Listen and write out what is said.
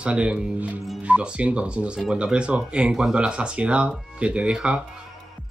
Salen 200, 250 pesos. En cuanto a la saciedad que te deja,